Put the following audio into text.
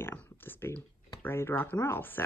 just be ready to rock and roll. So.